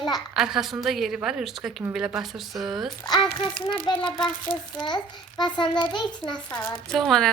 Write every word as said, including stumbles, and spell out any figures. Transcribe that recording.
Arxasında yeri var, ruçka kimi belə basırsınız. Arxasına belə basırsınız. Basanda da içinə salır. Çox maraqlı.